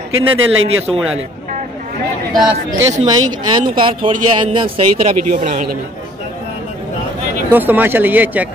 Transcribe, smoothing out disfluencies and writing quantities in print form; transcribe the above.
किन्ने दिन लेंदी है सूण वाले? 10। इस मैं एनू कर थोड़ी जी इन्ना सही तरह वीडियो बनाने दे। दोस्तों, माशाल्लाह ये चेक।